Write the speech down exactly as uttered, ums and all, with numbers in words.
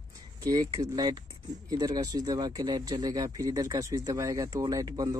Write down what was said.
कि एक लाइट इधर का स्विच दबा के लाइट जलेगा, फिर इधर का स्विच दबाएगा तो वो लाइट बंद।